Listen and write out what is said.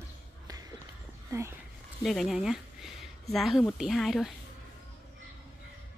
Đây, đây cả nhà nhá. Giá hơn 1,2 tỷ thôi.